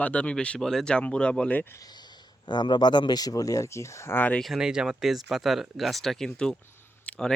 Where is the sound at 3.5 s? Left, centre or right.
Left.